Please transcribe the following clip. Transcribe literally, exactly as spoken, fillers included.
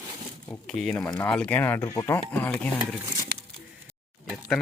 Okay, நம்ம நாலு can order போட்டோம், நாலு கேன் வந்திருக்கு. எத்தனை?